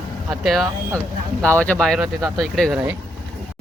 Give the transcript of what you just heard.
आत्या गावाच्या बाहेर राहते, तर आता इकडे घर आहे.